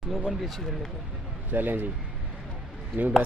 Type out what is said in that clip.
Slow one भी अच्छी कर लेते हैं। चलें जी, न्यू बेस्ट।